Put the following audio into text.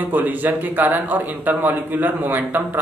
Collision के कारण और इंटरमॉलिक्यूलर मोमेंटम।